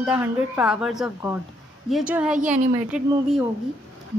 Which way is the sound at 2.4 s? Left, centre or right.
Right.